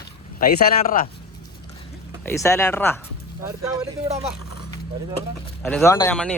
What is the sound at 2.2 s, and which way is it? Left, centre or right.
Speech, centre.